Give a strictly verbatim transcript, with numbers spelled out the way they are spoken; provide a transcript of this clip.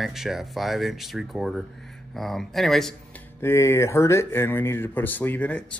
Crankshaft, five inch, three quarter. Um, anyways, they hurt it and we needed to put a sleeve in it.